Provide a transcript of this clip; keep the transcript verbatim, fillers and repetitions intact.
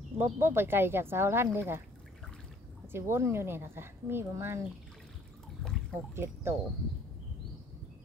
บ่บ่ไปไกลจากสาวลั่นเลยค่ะ สิวนอยู่นี่แหละค่ะ มีประมาณ หกเจ็ดโต